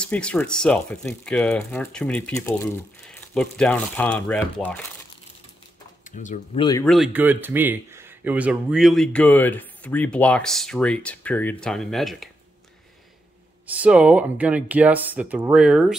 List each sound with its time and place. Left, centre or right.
0.0 s speech: centre
6.0 s speech: left
6.8 s speech: centre
13.7 s speech: centre